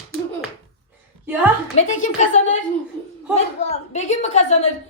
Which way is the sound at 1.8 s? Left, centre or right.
Left.